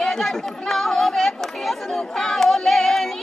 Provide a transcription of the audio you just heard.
कुट्टना होवे कुट्टियै संदूखां ओले नी।